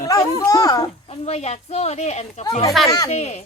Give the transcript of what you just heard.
เราโซ่ มันว่าอยากโซ่เด้อันกระเป๋าเซ่